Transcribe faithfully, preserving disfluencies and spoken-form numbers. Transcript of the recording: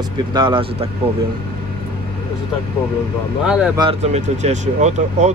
Spierdala, że tak powiem. Że tak powiem wam. No ale bardzo mnie to cieszy. O to, o.